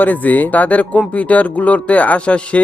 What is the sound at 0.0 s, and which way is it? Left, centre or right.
Speech, left.